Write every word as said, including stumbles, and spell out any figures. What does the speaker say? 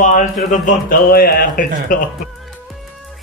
Master तो भगता हुआ आया।